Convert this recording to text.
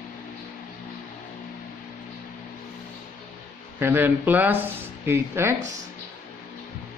And then plus 8x.